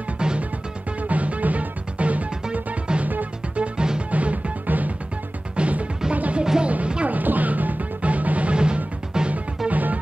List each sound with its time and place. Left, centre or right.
0.2 s music: right
1.0 s music: right
2.9 s music: right
3.5 s music: right
7.1 s music: right
8.5 s music: right
9.7 s music: right